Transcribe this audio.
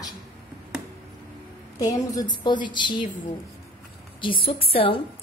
Temos o dispositivo de sucção.